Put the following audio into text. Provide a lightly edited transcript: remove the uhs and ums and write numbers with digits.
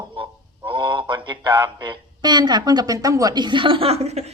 โอ้ เพิ่นติดตามติ แม่นค่ะ เพิ่นก็เป็นตำรวจอีกต่างหาก